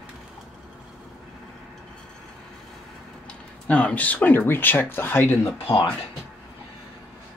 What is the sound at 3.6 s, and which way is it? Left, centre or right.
Speech, centre.